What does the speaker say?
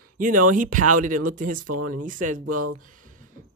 You know, he pouted and looked at his phone and he said, well,